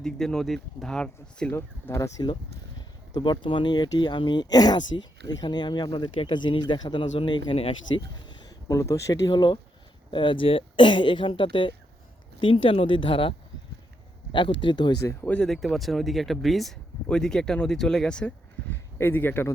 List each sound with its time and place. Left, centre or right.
0.0 s speech: centre
1.5 s speech: left
3.2 s speech: left
8.4 s speech: left
9.3 s speech: left
10.1 s speech: left
14.3 s speech: left
15.2 s speech: centre
15.4 s speech: centre
18.7 s speech: left